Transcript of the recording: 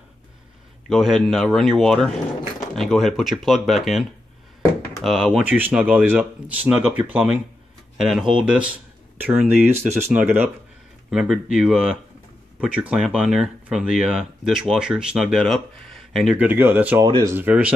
Go ahead and run your water, and go ahead and put your plug back in. Once you snug all these up, snug up your plumbing, and then hold this, turn these just to snug it up. Remember, you put your clamp on there from the dishwasher, snug that up, and you're good to go. That's all it is. It's very simple.